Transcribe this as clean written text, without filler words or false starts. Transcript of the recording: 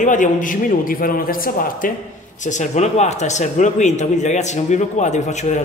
Arrivati a 11 minuti farò una terza parte, se serve una quarta, se serve una quinta, quindi ragazzi non vi preoccupate, vi faccio vedere.